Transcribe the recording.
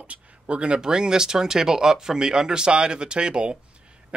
We're going to bring this turntable up from the underside of the table.